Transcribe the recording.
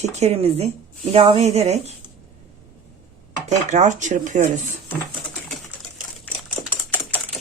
Şekerimizi ilave ederek tekrar çırpıyoruz.